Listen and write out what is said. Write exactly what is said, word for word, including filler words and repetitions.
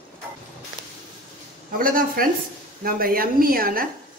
அவ்வளோதான் ஃப்ரெண்ட்ஸ், நம்ம யம்மியான